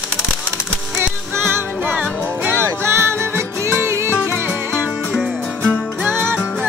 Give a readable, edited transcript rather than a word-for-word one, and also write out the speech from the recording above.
And by me now, and by me again. Lord.